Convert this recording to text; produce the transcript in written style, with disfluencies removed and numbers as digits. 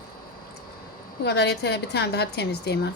Bu kadar yeter. Bir tane daha temizleyeyim.